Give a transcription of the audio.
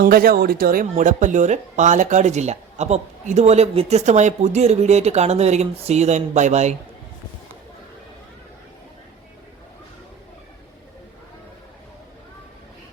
Pankaja auditorium, Mudappallur, Palakkad ജില്ല. അപ്പോൾ ഇതുപോലെ വ്യത്യസ്തമായ പുതിയൊരു വീഡിയോ ആയിട്ട് കാണുന്നവരിക്കും see then, bye bye.